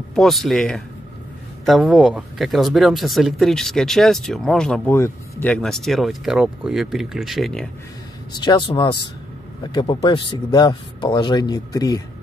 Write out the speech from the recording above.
После того, как разберемся с электрической частью, можно будет диагностировать коробку, ее переключение. Сейчас у нас АКПП всегда в положении 3.